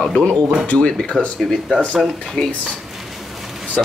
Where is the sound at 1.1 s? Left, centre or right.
Right.